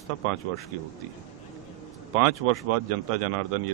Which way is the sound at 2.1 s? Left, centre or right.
Right.